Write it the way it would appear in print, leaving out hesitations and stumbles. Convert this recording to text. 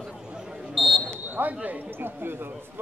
Andrzej!